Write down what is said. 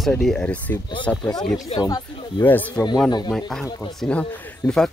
Yesterday I received a surprise gift from US from one of my uncles. In fact,